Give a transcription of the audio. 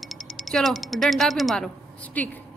चलो डंडा भी मारो, स्टिक।